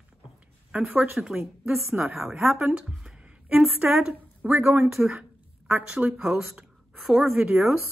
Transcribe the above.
Unfortunately, this is not how it happened. Instead, we're going to actually post 4 videos.